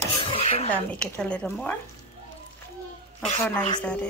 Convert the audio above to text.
Cooking that make it a little more. Look how nice that is.